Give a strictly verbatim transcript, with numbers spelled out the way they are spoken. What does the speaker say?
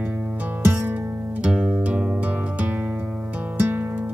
(no speech)